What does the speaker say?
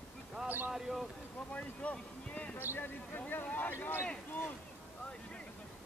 Calm, Mario! Hai, hai, sus!